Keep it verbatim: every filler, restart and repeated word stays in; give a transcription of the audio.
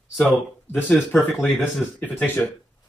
So this is perfectly, this is, if it takes you